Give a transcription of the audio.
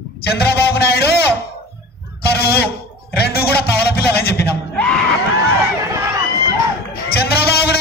చంద్రబాబు నాయుడు కరువు రెండు కూడా కవల పిల్లలని చెప్పినాం. చంద్రబాబు.